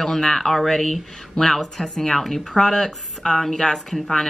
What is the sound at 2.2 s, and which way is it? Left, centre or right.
A woman's voice, centre.